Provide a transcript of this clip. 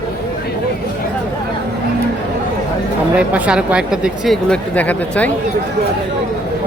আমরা এই পাশে আরো কয়েকটা দেখছি, এগুলো একটু দেখাতে চাই।